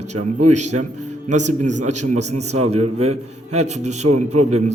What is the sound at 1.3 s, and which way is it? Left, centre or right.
A man's voice, right.